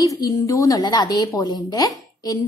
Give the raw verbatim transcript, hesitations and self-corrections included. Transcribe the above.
Into എന്നുള്ളത് അതേപോലെ ഉണ്ട്. എന്ത്?